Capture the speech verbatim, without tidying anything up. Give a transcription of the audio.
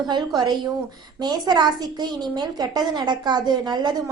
குறையும். மேச ராசிக்கு இனிமேல் கெட்டது நடக்காது, நல்லது.